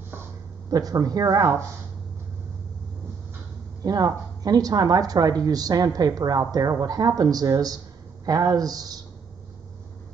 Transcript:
But from here out, you know, anytime I've tried to use sandpaper out there, what happens is as